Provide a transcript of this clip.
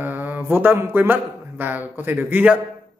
vô tâm quên mất và có thể được ghi nhận.